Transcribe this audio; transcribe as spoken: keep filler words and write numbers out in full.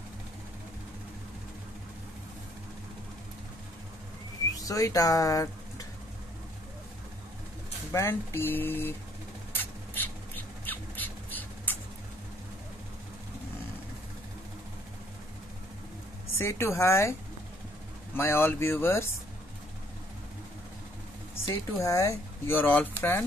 Sweetheart, Bunty, say to hi, my all viewers. Say to hi, your all friends.